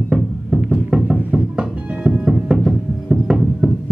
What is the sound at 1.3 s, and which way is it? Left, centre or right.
Music, right.